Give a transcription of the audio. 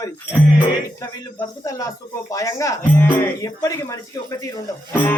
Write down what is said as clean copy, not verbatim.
ఇట్లా వీళ్ళు బతుకుతల్లా సుఖోపాయంగా ఎప్పటికి మనిషికి ఒక తీరు ఉండవు.